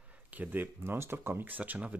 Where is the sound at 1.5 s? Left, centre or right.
Right.